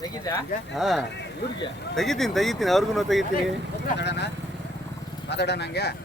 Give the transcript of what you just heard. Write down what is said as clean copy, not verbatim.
ಹಾಂ, ತೆಗಿತೀನಿ ತೆಗಿತೀನಿ, ಅವ್ರಿಗೂ ತೆಗಿತೀನಿ. ಮಾತಾಡೋಣ, ಮಾತಾಡೋಣ ಹಂಗೆ.